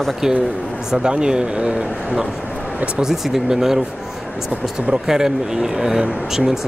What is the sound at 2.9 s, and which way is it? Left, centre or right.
Speech, centre.